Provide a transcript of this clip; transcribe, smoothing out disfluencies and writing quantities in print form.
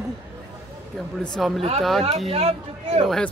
Que é um policial militar que é o